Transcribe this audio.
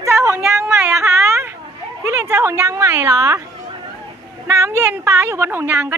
เจอห่วงยางใหม่อะคะ พี่ลินเจอห่วงยางใหม่เหรอ น้ำเย็นป้าอยู่บนห่วงยางก็